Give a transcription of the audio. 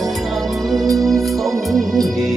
Ngắn không.